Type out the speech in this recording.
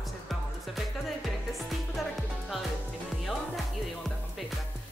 Observamos los efectos de diferentes tipos de rectificadores de media onda y de onda completa.